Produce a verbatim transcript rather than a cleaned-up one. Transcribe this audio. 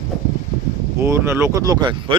पूर्ण लोकच लोक आहेत.